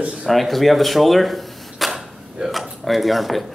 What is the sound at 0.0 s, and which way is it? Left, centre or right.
Speech, right.